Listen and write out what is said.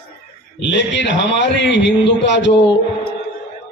लेकिन हमारी हिंदू का जो।